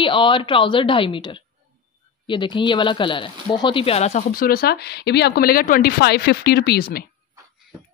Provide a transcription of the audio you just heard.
और trouser 2.5 metre. ये देखें, ये वाला कलर है, बहुत ही प्यारा सा खूबसूरत सा। ये भी आपको मिलेगा 2550 रुपीज़ में।